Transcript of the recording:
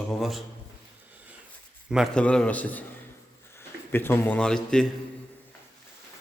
Var. Mərtəbələr arası beton monolitdir.